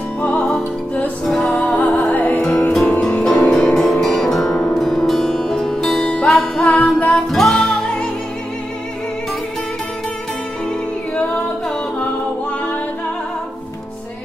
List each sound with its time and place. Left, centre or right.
0.2 s music: centre
1.2 s music: centre
1.5 s music: centre
2.7 s music: centre
6.7 s music: left
7.2 s music: centre